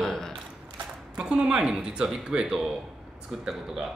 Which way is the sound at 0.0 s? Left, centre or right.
Centre.